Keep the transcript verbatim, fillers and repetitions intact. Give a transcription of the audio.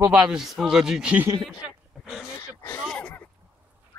Pobawisz z pół godzinki. Jeszcze, jeszcze pchnął.